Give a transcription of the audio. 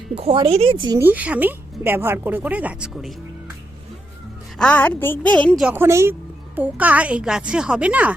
ঘরেরই জিনিস আমি ব্যবহার করে করে গাছ করি। আর দেখবেন যখন এই পোকা এই গাছে হবে না,